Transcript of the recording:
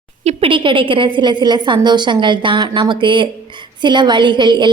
இப்படி கிடைக்கிற சில சில சந்தோஷங்கள் தான் நமக்கு சில வழிகள்.